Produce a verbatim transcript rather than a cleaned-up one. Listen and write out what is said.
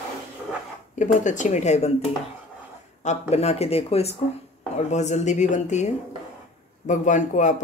ये बहुत अच्छी मिठाई बनती है, आप बना के देखो इसको, और बहुत जल्दी भी बनती है। भगवान को आप।